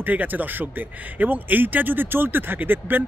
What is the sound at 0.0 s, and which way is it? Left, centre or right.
Speech, right.